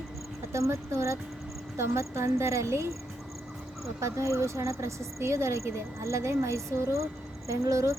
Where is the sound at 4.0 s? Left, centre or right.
Right.